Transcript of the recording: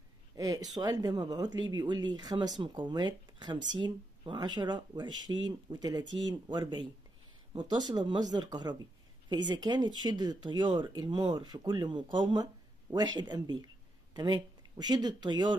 السؤال ده مبعوت لي، بيقول لي 5 مقاومات 50 و10 و20 و30 و40 متصلة بمصدر كهربي، فإذا كانت شدة التيار المار في كل مقاومة 1 أمبير، تمام، وشدة التيار.